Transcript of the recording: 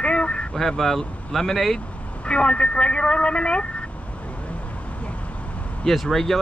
Do. We'll have lemonade. Do you want just regular lemonade? Yes, regular.